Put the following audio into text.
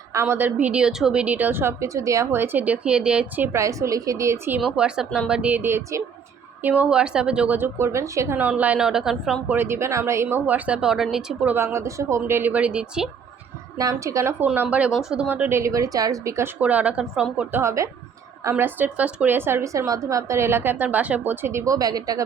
আমাদের ভিডিও, ছবি, ডিটেলস সব কিছু দেওয়া হয়েছে, দেখিয়ে দিয়েছি, প্রাইসও লিখে দিয়েছি, imo WhatsApp number দিয়ে দিয়েছি। ইমো হোয়াটসঅ্যাপে যোগাযোগ করবেন, সেখানে অনলাইনে অর্ডার কনফার্ম করে দিবেন। আমরা ইমো হোয়াটসঅ্যাপে অর্ডার নিচ্ছি, পুরো বাংলাদেশে হোম ডেলিভারি দিচ্ছি। নাম, ঠিকানা, ফোন নাম্বার এবং শুধুমাত্র ডেলিভারি চার্জ বিকাশ করে অর্ডার কনফার্ম করতে হবে। আমরা স্টেড ফাস্ট কুরিয়ার সার্ভিসের মাধ্যমে আপনার এলাকায় আপনার বাসায় পৌঁছে দিব। ব্যাগের টাকা।